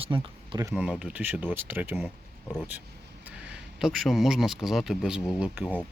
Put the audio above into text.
Пригнана в 2023 році. Так що, можна сказати, без великого.